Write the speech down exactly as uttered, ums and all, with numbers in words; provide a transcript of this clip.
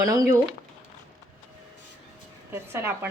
बनवून घेऊ. तर चला आपण.